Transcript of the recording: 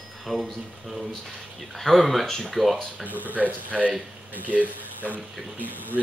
Thousand pounds, however much you've got and you're prepared to pay and give, then it would be